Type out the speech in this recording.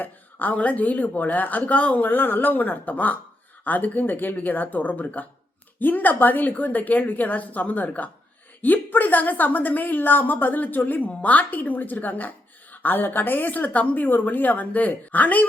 அவங்கெல்லாம் ஜெயிலுக்கு போல, அதுக்காக அவங்க எல்லாம் நல்லவங்கன்னு அர்த்தமா? அதுக்கு இந்த கேள்விக்கு ஏதாவது தொடர்பு இருக்கா? இந்த பதிலுக்கும் இந்த கேள்விக்கு ஏதாச்சும் சம்மந்தம் இருக்கா? இப்படி தாங்க சம்மந்தமே இல்லாம பதில சொல்லி மாட்டிக்கிட்டு முழிச்சிருக்காங்க. அதுல கடைசியில தம்பி ஒரு வழியா வந்து.